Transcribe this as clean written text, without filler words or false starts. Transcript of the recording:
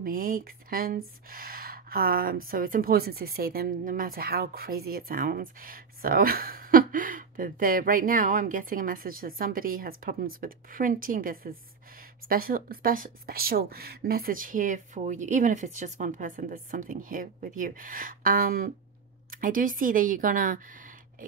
Make sense. So it's important to say them no matter how crazy it sounds. So but right now I'm getting a message that somebody has problems with printing. This is special, special, special message here for you. Even if it's just one person, there's something here with you. I do see that you're gonna